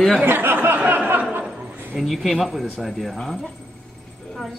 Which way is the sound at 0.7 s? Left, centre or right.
Right.